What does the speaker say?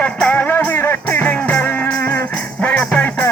தாழ விரட்டிடுங்கள். ஜெயத்தை.